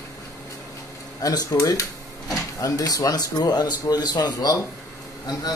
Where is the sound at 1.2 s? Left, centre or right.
Left.